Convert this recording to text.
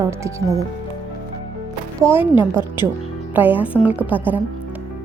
പ്രവർത്തിക്കുന്നത്. Point number 2, പ്രയാസങ്ങൾക്ക് പകരം.